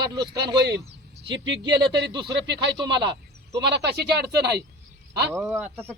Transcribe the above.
नुकसान होईल. ही पीक गेलं तरी दुसरं पीक आहे तुम्हाला. तुम्हाला कशाची अडचण आहे, हा? हो, आता तर.